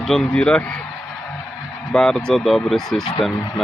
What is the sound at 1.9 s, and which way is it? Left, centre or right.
Speech, centre.